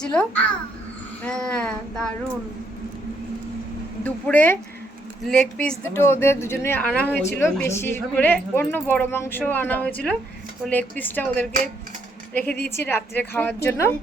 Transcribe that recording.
ছিল। হ্যাঁ, দারুণ। দুপুরে লেগ পিস দুটো ওদের দুজনে আনা হয়েছিল, বেশি করে অন্য বড় মাংস আনা হয়েছিল, তো লেগ পিসটা ওদেরকে রেখে দিয়েছি রাত্রে খাওয়ার জন্য।